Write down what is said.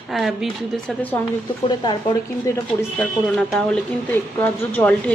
বিদ্যুতের সাথে সংযুক্ত করে তারপরে কিন্তু এটা পরিষ্কার করো না, তাহলে কিন্তু একটু আধটু জল।